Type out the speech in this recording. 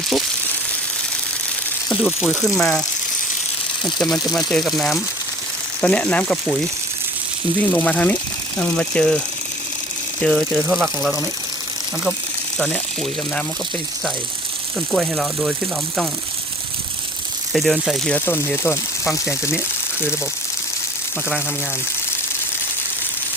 ปุ๊บ มันดูดปุ๋ยขึ้นมา มันจะมาเจอกับน้ำ ตอนเนี้ยน้ำกับปุ๋ย มันวิ่งลงมาทางนี้แล้วมันมาเจอท่อหลักของเราตรงนี้ มันก็ตอนเนี้ยปุ๋ยกับน้ำมันก็ไปใส่ต้นกล้วยให้เรา โดยที่เราไม่ต้อง ไปเดินใส่ทีละต้นทีละต้น ฟังเสียงตัวนี้คือระบบ มันกำลังทำงาน